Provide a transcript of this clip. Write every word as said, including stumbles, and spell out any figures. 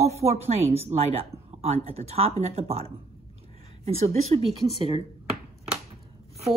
All four planes light up on at the top and at the bottom. And so this would be considered four.